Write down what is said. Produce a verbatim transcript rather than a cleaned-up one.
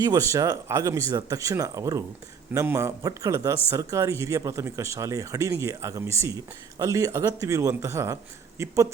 ಈ ವರ್ಷ ಆಗಮಿಸಿದ ತಕ್ಷಣ ಅವರು ನಮ್ಮ ಭಟ್ಕಳದ ಸರ್ಕಾರಿ ಹಿರಿಯ ಪ್ರಾಥಮಿಕ ಶಾಲೆ ಹಡಿನಿಗೆ ಆಗಮಿಸಿ ಅಲ್ಲಿ ಅಗತ್ಯವಿರುವಂತಹ ಇಪ್ಪತ್ತು.